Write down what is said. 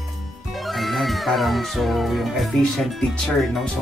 Ayan, parang so yung efficient teacher, no? So